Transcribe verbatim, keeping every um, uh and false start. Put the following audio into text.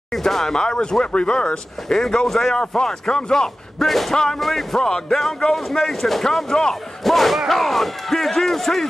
Time, Irish whip reverse. In goes A R Fox, comes off. Big time leapfrog. Down goes Nation, comes off. My God, did you see